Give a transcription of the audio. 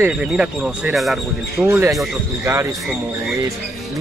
Venir a conocer al Árbol del Tule, hay otros lugares como es